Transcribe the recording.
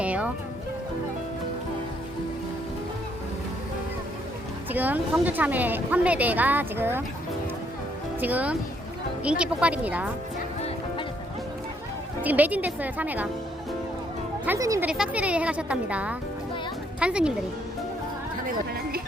예요. 지금 성주 참외 판매대가 지금 인기 폭발입니다. 지금 매진됐어요, 참외가. 한스님들이 싹쓸이 해가셨답니다. 한스님들이.